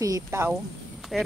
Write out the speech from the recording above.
Sitaw. Pero